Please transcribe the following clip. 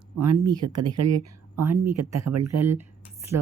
ஆன்மீக கதைகள், ஆன்மீக தகவல்கள்,